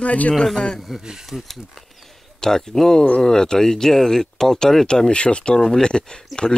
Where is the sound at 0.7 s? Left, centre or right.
Centre.